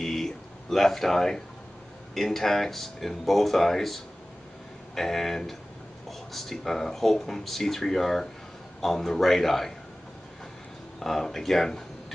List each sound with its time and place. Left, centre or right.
0.0 s a sound: centre
2.1 s a man's voice: centre
11.0 s a man's voice: centre